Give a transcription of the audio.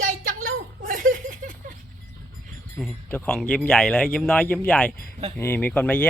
ใจจังแล้ว เจ้าของยิ้มใหญ่เลย ยิ้มน้อยยิ้มใหญ่ นี่มีคนมาเยี่ยม